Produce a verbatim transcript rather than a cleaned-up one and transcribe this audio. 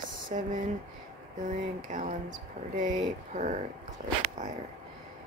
Seven billion gallons per day per clarifier.